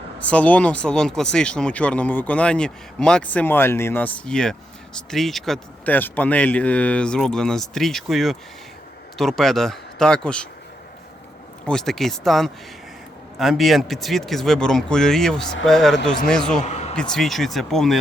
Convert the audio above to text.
Салону. Салон в класичному чорному виконанні. Максимальний у нас є стрічка, теж панель зроблена стрічкою. Торпеда також. Ось такий стан. Амбієнт підсвітки з вибором кольорів. Спереду, знизу підсвічується повний.